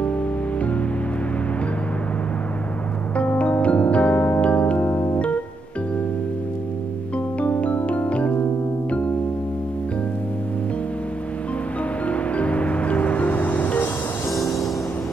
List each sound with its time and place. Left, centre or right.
3.2 s music: left
7.3 s music: left
12.1 s music: left
14.3 s music: centre